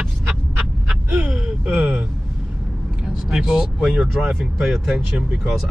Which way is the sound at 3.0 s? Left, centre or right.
Centre.